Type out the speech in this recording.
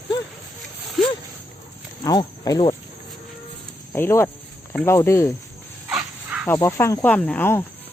เอาไปโลด ไปโลดคันเว้าดื้อ เว้าบ่ฟังความนะเอา